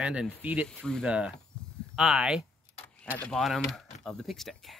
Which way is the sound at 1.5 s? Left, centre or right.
Left.